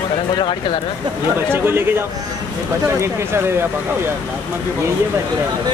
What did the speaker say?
करण गोत्रा गाड़ी चला रहा है। ये बच्चे को लेके जाओ। ये बच्चा गेट के साथ है यार, भगाओ यार, लात मार के। ये बच्चा है।